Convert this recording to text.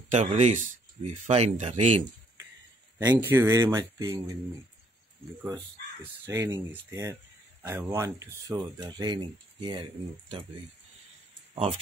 Uttar Pradesh, we find the rain. Thank you very much being with me, because this raining is there. I want to show the raining here in Uttar Pradesh.